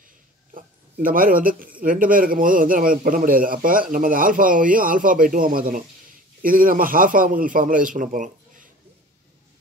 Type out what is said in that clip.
இந்த மாதிரி வந்து ரெண்டுமே இருக்கும்போது வந்து நம்ம பண்ண முடியாது. அப்போ நம்ம அந்த ஆல்ஃபாவையும் ஆல்ஃபா பை டூவாக மாற்றணும். இதுக்கு நம்ம half angle formula use பண்ண போகிறோம்.